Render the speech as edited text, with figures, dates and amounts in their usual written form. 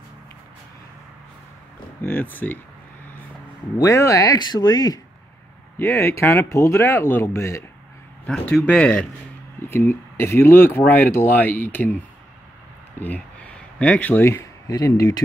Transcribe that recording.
Let's see. Well, actually, yeah, it kind of pulled it out a little bit. Not too bad. You can, if you look right at the light, you can, yeah. Actually, it didn't do too